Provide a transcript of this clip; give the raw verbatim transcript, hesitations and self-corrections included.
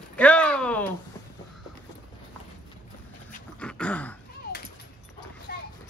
Go!